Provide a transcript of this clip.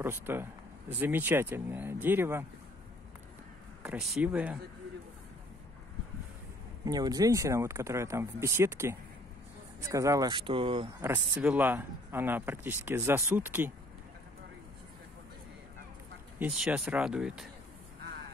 Просто замечательное дерево, красивое. Мне вот женщина, вот, которая там в беседке, сказала, что расцвела она практически за сутки и сейчас радует.